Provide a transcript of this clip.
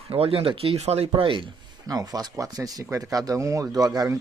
Eu olhando aqui e falei para ele: não, faço 450 cada um, dou a garantia.